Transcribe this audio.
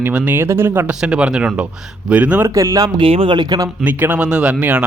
എന്ന് ഏതെങ്കിലും കണ്ടസ്റ്റൻറ്റ് പറഞ്ഞിട്ടുണ്ടോ? വരുന്നവർക്കെല്ലാം ഗെയിം കളിക്കണം നിൽക്കണമെന്ന് തന്നെയാണ്.